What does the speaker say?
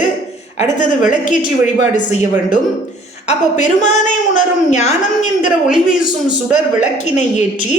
அடுத்தது விளக்கேற்றி வழிபாடு செய்ய வேண்டும். அப்போ பெருமானை உணரும் ஞானம் என்கிற ஒளி வீசும் சுடர் விளக்கினை ஏற்றி.